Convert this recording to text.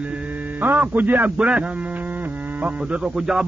Ko je agbɛrɛ. O dɔ ko jaga.